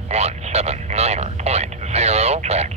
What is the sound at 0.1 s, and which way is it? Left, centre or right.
Vehicle, right.